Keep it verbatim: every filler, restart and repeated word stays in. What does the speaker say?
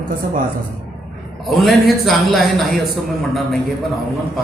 कसं पाहता sir? Online हे चांगलं आहे, नाही असं मी म्हणणार नाही आहे, पण ऑनलाईन.